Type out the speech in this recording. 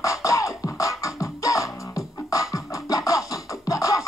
Yeah. Yeah.